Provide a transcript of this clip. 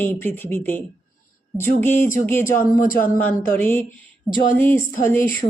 এই পৃথিবীতে। যুগে যুগে জন্ম জন্মান্তরে জলে স্থলে।